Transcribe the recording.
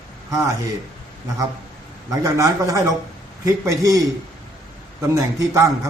5 เหตุนะครับ หลังจากนั้นก็จะให้เราคลิกไปที่ ตำแหน่งที่ตั้งครับ